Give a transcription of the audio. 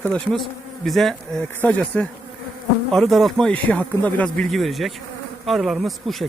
Arkadaşımız bize kısacası arı daraltma işi hakkında biraz bilgi verecek. Arılarımız bu şekilde.